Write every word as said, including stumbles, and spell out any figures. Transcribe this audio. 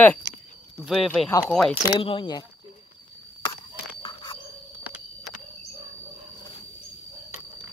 Về phải học hỏi thêm thôi nhỉ.